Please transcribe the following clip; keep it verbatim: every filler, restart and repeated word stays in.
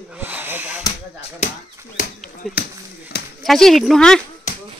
सासी हिँड्नु हा।